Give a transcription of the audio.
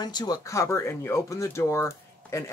Into a cupboard and you open the door and